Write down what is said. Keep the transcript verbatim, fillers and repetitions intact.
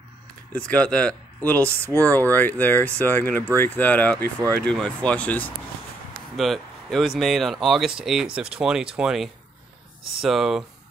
It's got that little swirl right there, so I'm gonna break that out before I do my flushes. But it was made on August eighth of twenty twenty, so.